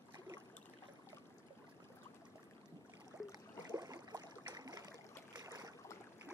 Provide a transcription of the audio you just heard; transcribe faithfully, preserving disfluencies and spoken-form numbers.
(no speech)